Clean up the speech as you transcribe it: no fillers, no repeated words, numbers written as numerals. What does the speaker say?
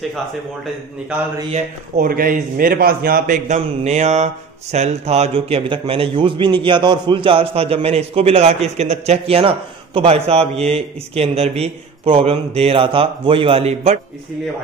अच्छे खासे वोल्टेज निकाल रही है। और गाइस मेरे पास यहाँ पे एकदम नया सेल था जो कि अभी तक मैंने यूज़ भी नहीं किया था और फुल चार्ज था। जब मैंने इसको भी लगा के इसके अंदर चेक किया ना, तो भाई साहब ये इसके अंदर भी प्रॉब्लम दे रहा था वही वाली, बट इसीलिए।